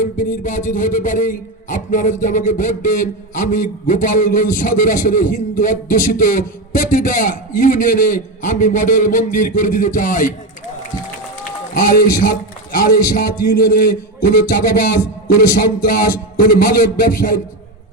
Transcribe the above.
MP নির্বাচিত হতে পারি, আপনারা যদি আমাকে ভোট দেন, আমি গোপালগঞ্জ সদর আসনে হিন্দু অধ্যুষিত প্রতিটা ইউনিয়নে আমি মডেল মন্দির করে দিতে চাই। আর এই সাত ইউনিয়নে কোনো চাঁদাবাজ, কোনো সন্ত্রাস, কোনো মাদক ব্যবসায়ী।